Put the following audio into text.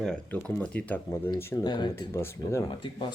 Evet, dokunmatik takmadığın için dokunmatik basmıyor, değil mi? Dokunmatik.